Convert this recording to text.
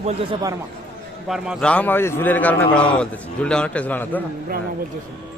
বলতেছে Burma, Burma. Brahma, ওই যে ঝুলের কারণে ব্রাহ্মা বলতেছে। ঝুলটা অনেকটা ঝুলানো তো। ব্রাহ্মা বলতেছে।